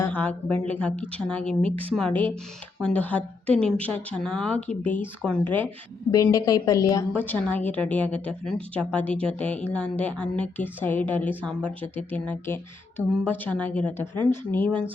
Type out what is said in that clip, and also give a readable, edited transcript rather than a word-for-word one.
ಹಾಕಿ ಬೆಂಡ್ಲಿಗೆ ಹಾಕಿ ಚೆನ್ನಾಗಿ ಮಿಕ್ಸ್ ಮಾಡಿ ಒಂದು 10 ನಿಮಿಷ ಚೆನ್ನಾಗಿ ಬೇಯಿಸ್ಕೊಂಡ್ರೆ ಬೆಂಡೆಕಾಯಿ ಪಲ್ಯ ತುಂಬ ಚೆನ್ನಾಗಿ ರೆಡಿ ಆಗುತ್ತೆ ಫ್ರೆಂಡ್ಸ್. ಚಪಾತಿ ಜೊತೆ ಇಲ್ಲಾಂದರೆ ಅನ್ನಕ್ಕೆ ಸೈಡಲ್ಲಿ ಸಾಂಬಾರು ಜೊತೆ ತಿನ್ನೋಕ್ಕೆ ತುಂಬ ಚೆನ್ನಾಗಿರುತ್ತೆ ಫ್ರೆಂಡ್ಸ್. ನೀವೊಂದು.